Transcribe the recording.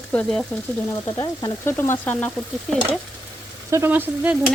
করে দেওয়া ফেলছি ধনে পাতাটা। এখানে ছোটো মাছ রান্না করতেছি, এই যে ছোটো মাছের ধনে।